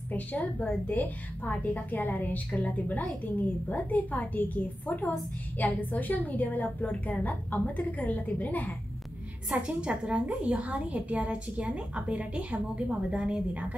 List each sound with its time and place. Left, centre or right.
0.1 s a woman's voice: left
9.5 s a woman's voice: right